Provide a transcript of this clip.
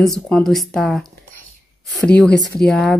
Quando está frio, resfriado.